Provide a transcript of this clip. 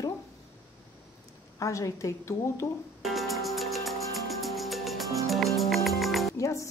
Ajeitei tudo. E assim.